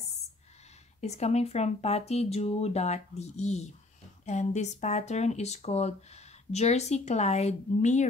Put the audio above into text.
Is coming from pattydoo.de, and this pattern is called Jersey Clyde